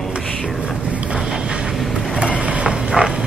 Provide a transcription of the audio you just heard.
Sir.